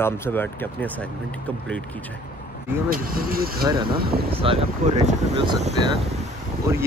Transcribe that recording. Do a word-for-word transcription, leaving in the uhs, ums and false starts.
आराम से बैठ के अपनी असाइनमेंट कंप्लीट की जाए। ये में जितने भी ये घर है ना, सारे आपको रेंट पे मिल सकते हैं। और ये।